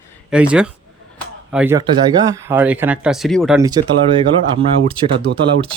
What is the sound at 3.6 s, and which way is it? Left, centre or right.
Speech, centre.